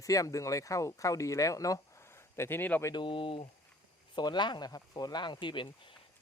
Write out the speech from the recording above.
เซียมดึงอะไรเข้าดีแล้วเนาะแต่ทีนี้เราไปดู โซนล่างนะครับ โซนล่างที่เป็น